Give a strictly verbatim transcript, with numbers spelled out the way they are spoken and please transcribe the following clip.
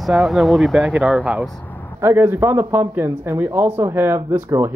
Out, and then we'll be back at our house. All right guys, we found the pumpkins, and we also have this girl here.